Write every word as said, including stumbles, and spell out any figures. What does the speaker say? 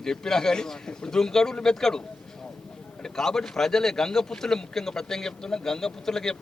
చెప్పినా కానీ ఇప్పుడు దుంకడు, బెతకడు. అంటే కాబట్టి ప్రజలే, గంగపుత్రులే ముఖ్యంగా ప్రత్యేకంగా చెప్తున్నా, గంగపుత్రులకి.